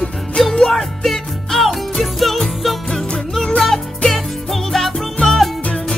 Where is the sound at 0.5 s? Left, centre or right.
Centre.